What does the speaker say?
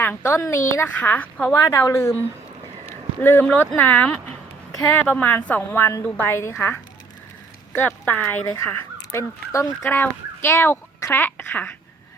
อย่างต้นนี้นะคะ เพราะว่าเราลืมรดน้ำแค่ประมาณ2 วันดูใบดิคะ เกือบตายเลยค่ะ เป็นต้นแก้วแคระค่ะ